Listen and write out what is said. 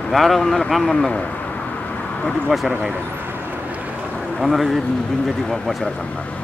गाह्रो भन्नाले काम बन्द भयो, कति बसेर खाइरहेको, 15 दिन जति भयो बसेर खान।